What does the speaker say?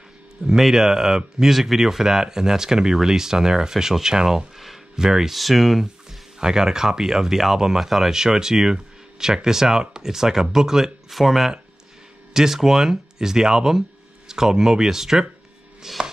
Made a music video for that, and that's going to be released on their official channel very soon. I got a copy of the album. I thought I'd show it to you. Check this out. It's like a booklet format. Disc one is the album. It's called Mobius Strip.